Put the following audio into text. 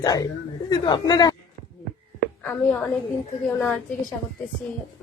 চাই, শুধু আপনারা। আমি অনেক দিন থেকে ওনার চিকিৎসা করতেছি।